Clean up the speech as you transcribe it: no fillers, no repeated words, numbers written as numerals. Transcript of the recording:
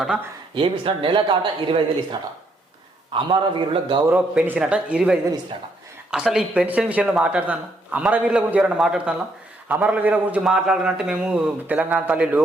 ఏమి ఇస్తున్నట్టు నెలకాట 25,000 ఇస్తున్నట. అమరవీరుల గౌరవ పెన్షన్ అట 25,000 ఇస్తున్నట. అసలు ఈ పెన్షన్ విషయంలో మాట్లాడతాను, అమరవీరుల గురించి ఎవరైనా మాట్లాడతాను? అమరవీరుల గురించి మాట్లాడాలంటే మేము తెలంగాణ తల్లి.